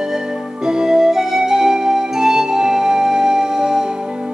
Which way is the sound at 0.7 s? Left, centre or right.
Centre.